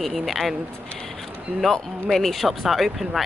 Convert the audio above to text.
And not many shops are open right